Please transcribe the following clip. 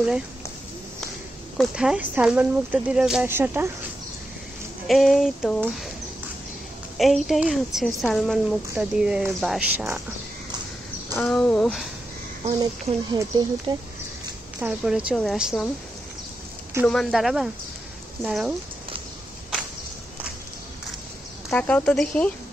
কোথায় সালমান মুক্তাদিরের বাসাটা? এই তো, এইটাই হচ্ছে সালমান মুক্তাদিরের বাসা। আও অনেকক্ষণ হেঁটে হেঁটে তারপরে চলে আসলাম। নুমান দাঁড়াবা? দাঁড়াও, তাকাও তো দেখি।